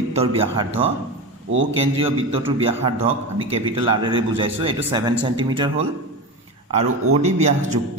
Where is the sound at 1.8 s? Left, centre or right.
Centre.